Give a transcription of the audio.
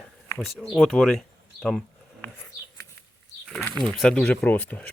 Ось отвори, там, ну, все дуже просто.